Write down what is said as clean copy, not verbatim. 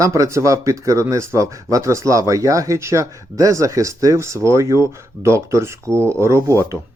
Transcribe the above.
Там працював під керівництвом Ватрослава Ягича, де захистив свою докторську роботу.